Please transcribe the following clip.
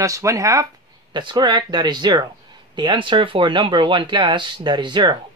1/2, that's correct, that is 0. The answer for number 1, class, that is 0.